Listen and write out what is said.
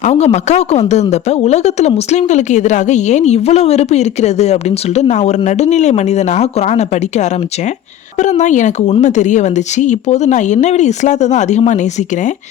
அவங்க மக்காவுக்கு வந்திருந்தப்ப உலகத்துல முஸ்லிம்களுக்கு எதிராக ஏன் இவ்வளவு வெறுப்பு இருக்கிறது அப்படின்னு சொல்லிட்டு நான் ஒரு நடுநிலை மனிதனாக குரானை படிக்க ஆரம்பிச்சேன். அப்புறம் தான் எனக்கு உண்மை தெரிய வந்துச்சு. இப்போது நான் என்னை விட இஸ்லாத்தை தான் அதிகமாக நேசிக்கிறேன்.